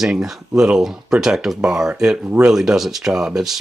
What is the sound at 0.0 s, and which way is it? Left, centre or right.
Speech, centre.